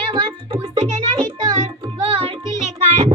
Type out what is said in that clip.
पुस्तके नाही तर गड किल्ले काय.